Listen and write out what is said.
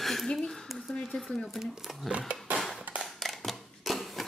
Give me some of your tips. Let me open it. Yeah.